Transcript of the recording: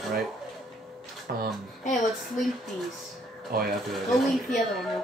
Right? Hey, let's link these. Oh yeah, that's a good idea. Go link the other one real